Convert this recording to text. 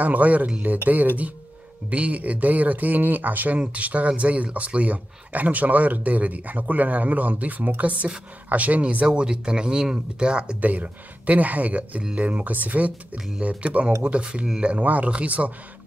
هنغير الدايرة دي بدايرة تاني عشان تشتغل زي الأصلية. إحنا مش هنغير الدايرة دي، إحنا كل اللي هنعمله هنضيف مكثف عشان يزود التنعيم بتاع الدايرة. تاني حاجة، المكثفات اللي بتبقى موجودة في الأنواع الرخيصة.